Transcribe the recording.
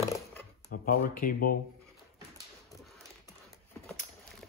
A power cable.